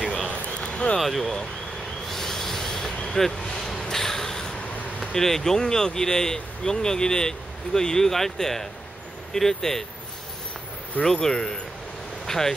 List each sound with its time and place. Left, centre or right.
0.3 s a sound: left
0.9 s speech: centre
2.0 s train: centre
3.2 s a sound: centre
5.1 s speech: centre
11.1 s speech: centre